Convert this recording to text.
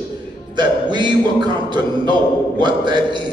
That we will come to know what that is.